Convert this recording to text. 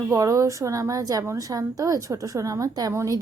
বড় সোনামা যেমন শান্ত, ছোট সোনামা তেমনই।